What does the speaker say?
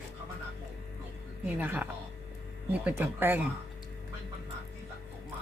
นี่นะคะ นี่เป็นเครื่องแป้ง